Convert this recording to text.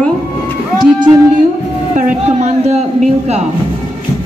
D. Chunliu, Parade Commander Milka.